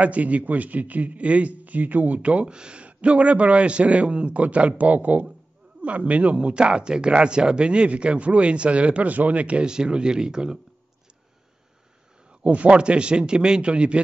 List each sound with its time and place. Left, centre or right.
0.0 s a man's voice: right
12.4 s a man's voice: right